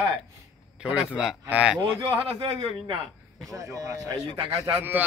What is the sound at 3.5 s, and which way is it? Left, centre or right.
Speech, right.